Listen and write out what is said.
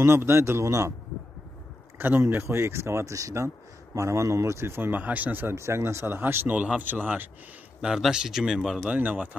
Будай дилона. Кадом мехоҳи экскаватор шидан, марҳамат, номери телефони ма 8 921 908 07 48. Дар дашти Ҷумем, бародар, ина ватан.